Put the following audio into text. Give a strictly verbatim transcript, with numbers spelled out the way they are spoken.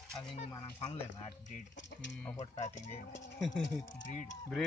అవి ఇంక మనం కొనలేము ఆ బ్రీడ్. ఒకటి పాతిక వేలు బ్రీడ్.